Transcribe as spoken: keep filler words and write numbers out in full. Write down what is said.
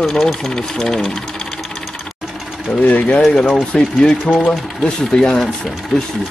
What an awesome machine. So there you go, you got an old C P U cooler. This is the answer. This is